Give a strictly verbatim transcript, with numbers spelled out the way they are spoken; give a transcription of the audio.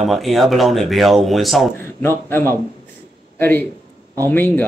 မှာအင်အားဘလောက်နဲ့ဘယ်ဟာကိုဝင်ဆောင် နော်အဲ့မှာအဲ့ဒီအောင်မင်းက။